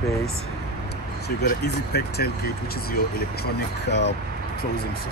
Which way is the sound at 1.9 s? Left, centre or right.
Left.